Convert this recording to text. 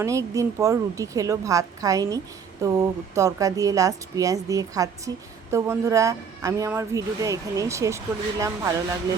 অনেক দিন পর রুটি খেলো, ভাত খায়নি, তো তরকা দিয়ে লাস্ট পেঁয়াজ দিয়ে খাচ্ছি। তো বন্ধুরা, আমি আমার ভিডিওটা এখানেই শেষ করে দিলাম। ভালো লাগলে।